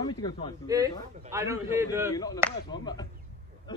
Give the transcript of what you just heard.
If I don't hear the. You're not in the first one, but.